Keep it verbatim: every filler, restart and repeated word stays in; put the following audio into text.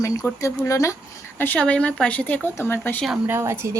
Comment করতে ভুলো না। আর সবাই আমার পাশে থেকো, তোমার পাশে আমরাও আছি।